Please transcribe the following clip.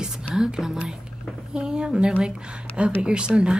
You smoke? And I'm like, yeah. And they're like, oh, but you're so nice.